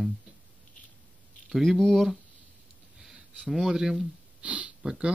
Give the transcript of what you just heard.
Прибор. Смотрим. Пока.